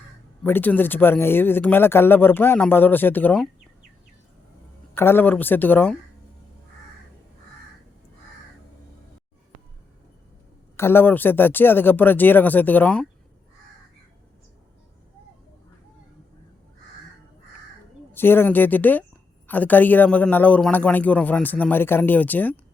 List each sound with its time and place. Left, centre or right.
0.4 s speech: centre
4.9 s speech: centre
10.8 s speech: centre
18.1 s speech: centre